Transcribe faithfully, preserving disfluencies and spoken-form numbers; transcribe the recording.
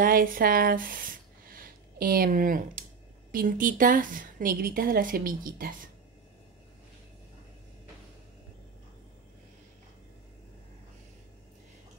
Esas eh, pintitas negritas de las semillitas.